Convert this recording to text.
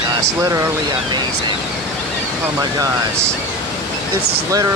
Gosh, literally amazing. Oh my gosh. This is literally